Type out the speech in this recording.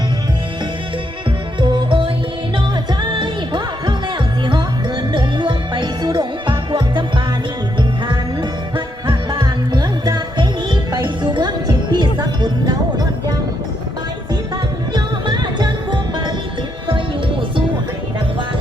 โอ้ยนอชายพ่อเข้าแล้วสิเหาะเหินเดินล่วงไปสู่ดงป่ากว้างจำปานี่ถิ่นฐานพัดผาบ้านเมืองจากไกลนี้ไปสู่เมืองชิดพี่สักบุญเดานอนยังบายสีตั้งย่อมาเชิญกูปาลิจิตซอยอยู่สู้ให้ดังวาง